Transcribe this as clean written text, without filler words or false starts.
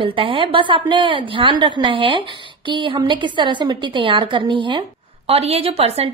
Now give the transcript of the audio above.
मिलता है। बस आपने ध्यान रखना है कि हमने किस तरह से मिट्टी तैयार करनी है। और ये जो परसेंट।